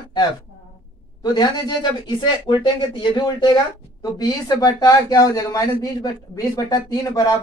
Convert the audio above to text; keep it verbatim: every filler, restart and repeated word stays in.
F. तो ध्यान दीजिए जब इसे उल्टेंगे तो ये भी उल्टेगा, तो बीस बटा क्या हो जाएगा, माइनस बीस बटा बीस बटा तीन बराबर।